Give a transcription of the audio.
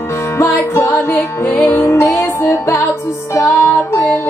My chronic pain is about to start. Will